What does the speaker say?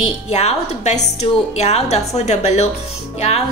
ಯಾವುದು ಬೆಸ್ಟು, ಯಾವುದು ಅಫೋರ್ಡಬಲು, ಯಾವ.